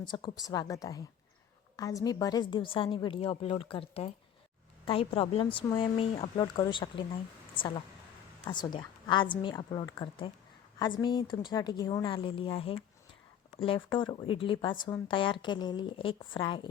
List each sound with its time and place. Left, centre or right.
0.1 s a woman's voice: centre